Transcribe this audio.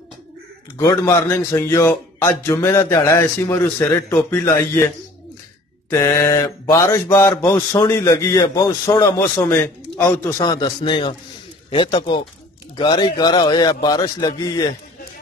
گڈ مارننگ سنگیو، اج جمعے نا دیہاڑا ہے، اسی ماروں سرے ٹوپی لائی ہے۔ تے بارش باہر بہت سوہنی لگی ہے، بہت سوہنا موسم ہے۔ آؤ تساں دسنے آں۔ اے تکو گارے ہی گارا ہویا ہے، بارش لگی ہے۔